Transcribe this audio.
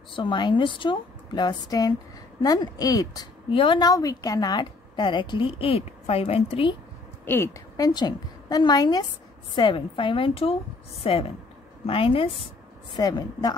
So minus 2 plus 10. Then 8. Here now we can add directly 8. 5 and 3, 8. Pinching. Then minus 7. 5 and 2, 7. Minus 7. The